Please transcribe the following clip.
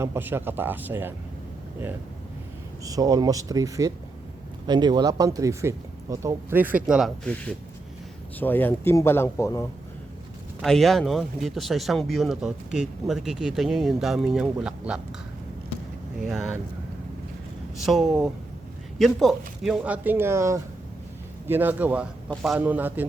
Pa siya kataas, ayan. Ayan. So almost 3 feet. Ay, hindi, wala pang 3 feet. O, 3 feet na lang, 3 feet. So ayan, timba lang po, no. Ayan, no, dito sa isang view na to, makikita nyo yung dami niyang bulaklak. Ayan. So, yun po yung ating ginagawa, papaano natin.